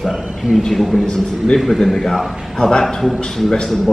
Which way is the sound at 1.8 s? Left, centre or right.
Centre.